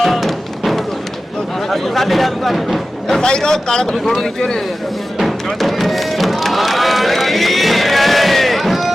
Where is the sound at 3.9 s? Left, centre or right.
Centre.